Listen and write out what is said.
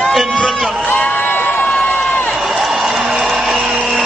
In Britain.